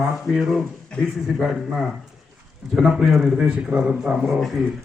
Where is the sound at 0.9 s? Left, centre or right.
Centre.